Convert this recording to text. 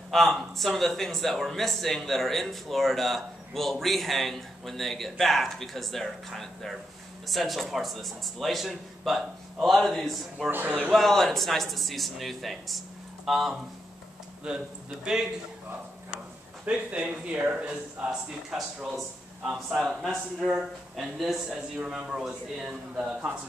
Some of the things that we're missing that are in Florida will rehang when they get back because they're essential parts of this installation. But a lot of these work really well, and it's nice to see some new things. The big thing here is Steve Kestrel's Silent Messenger, and this, as you remember, was in the